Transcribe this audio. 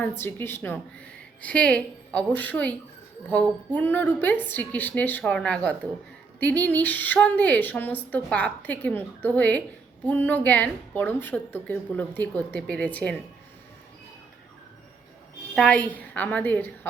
শ্রীকৃষ্ণ, সে অবশ্যই পূর্ণরূপে শ্রীকৃষ্ণের শরণাগত। তিনি নিঃসন্দেহে সমস্ত পাপ থেকে মুক্ত হয়ে পূর্ণ জ্ঞান পরম সত্যকে উপলব্ধি করতে পেরেছেন। তাই আমাদের।